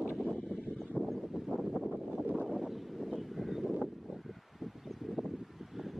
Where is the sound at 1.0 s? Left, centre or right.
Right.